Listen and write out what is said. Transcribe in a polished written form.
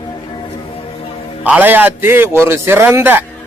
அலையாத்தி ஒரு சிறந்த